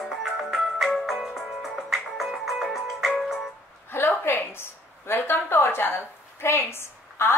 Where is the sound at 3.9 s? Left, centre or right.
Left.